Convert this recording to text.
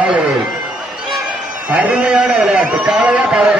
அருமையான விளையாட்டு. காளையா காளையா.